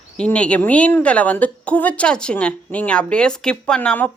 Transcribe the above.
இன்றைக்கி மீன்களை வந்து குவிச்சாச்சுங்க. நீங்கள் அப்படியே ஸ்கிப் பண்ணாமல்.